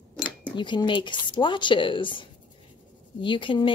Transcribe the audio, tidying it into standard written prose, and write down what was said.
You can make splotches. You can